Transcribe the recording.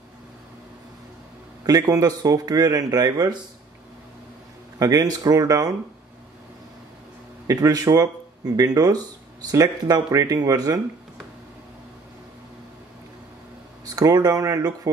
Click on the software and drivers. Again scroll down. It will show up Windows. Select the operating version. Scroll down and look for